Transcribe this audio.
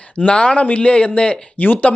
നാണമില്ലേ എന്ന് യൂത്ത്.